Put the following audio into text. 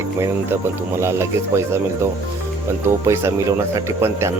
एक महिन्यानंतर, पण तुम्हाला लगेच पैसा मिळतो. पण तो पैसा मिळवण्यासाठी पण त्यांना.